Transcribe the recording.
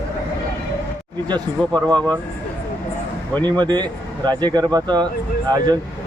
च्या शुभपर्वावर वणीमध्ये राजेगरबाचं आयोजन.